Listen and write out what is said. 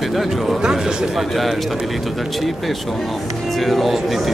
Il pedaggio è già stabilito dal CIPE, sono 0,25.